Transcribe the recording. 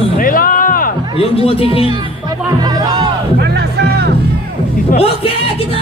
Rela. Yang dua tiga. Oke, kita.